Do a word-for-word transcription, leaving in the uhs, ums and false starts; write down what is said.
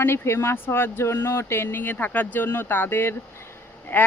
মানে ফেমাস হওয়ার জন্য, ট্রেন্ডিংয়ে থাকার জন্য তাদের।